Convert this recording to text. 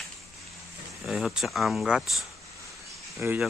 এই হচ্ছে আম গাছ। এই যে।